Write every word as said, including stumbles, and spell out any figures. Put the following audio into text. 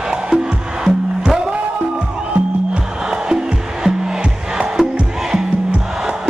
¿Cómo?